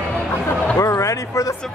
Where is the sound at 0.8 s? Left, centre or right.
Left.